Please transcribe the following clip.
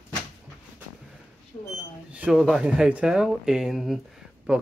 Shoreline Hotel in